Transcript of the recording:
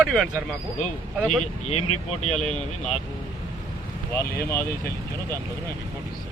ఇవ్వండి సార్ మాకు. ఇప్పుడు ఏం రిపోర్ట్ ఇవ్వాలి అనేది నాకు వాళ్ళు ఏం ఆదేశాలు ఇచ్చారో దాని ప్రకారం నేను రిపోర్ట్ ఇస్తాను.